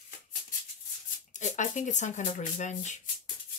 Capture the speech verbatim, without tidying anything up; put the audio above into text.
I think it's some kind of revenge.